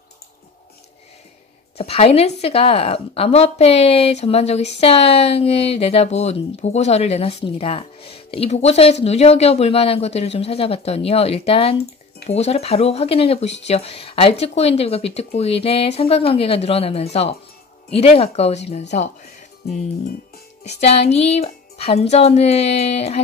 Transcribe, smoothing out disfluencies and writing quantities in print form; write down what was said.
자, 바이낸스가 암호화폐 전반적인 시장을 내다본 보고서를 내놨습니다. 이 보고서에서 눈여겨볼 만한 것들을 좀 찾아봤더니요. 일단 보고서를 바로 확인을 해보시죠. 알트코인들과 비트코인의 상관관계가 늘어나면서 1에 가까워지면서 시장이 반전을 할